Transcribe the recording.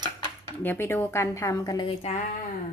เดี๋ยวไปดูกันทำกันเลยจ้า